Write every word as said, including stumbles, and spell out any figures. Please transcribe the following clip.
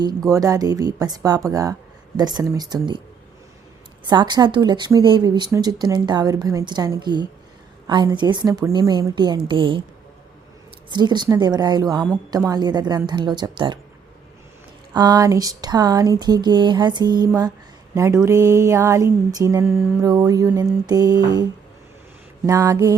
గోదాదేవి పసిపాపగా దర్శనమిస్తుంది. సాక్షాత్తు లక్ష్మీదేవి విష్ణు చిత్తునంట ఆవిర్భవించడానికి ఆయన చేసిన పుణ్యం ఏమిటి అంటే శ్రీకృష్ణదేవరాయలు ఆముక్తమాల్యద గ్రంథంలో చెప్తారు. ఆ నిష్ఠానిధి గేహసీమ నడురేయాలించినన్ మ్రోయునంతే నాగే.